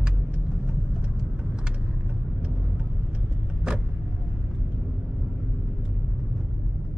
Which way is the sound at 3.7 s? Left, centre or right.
Right.